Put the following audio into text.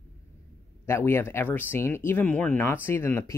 that we have ever seen, even more Nazi than the